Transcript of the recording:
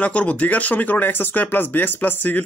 করবো দ্বিঘাত সমীকরণ x square plus b x plus c।